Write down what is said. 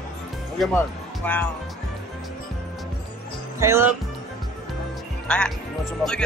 Look at mine. Wow. Caleb, You want some look at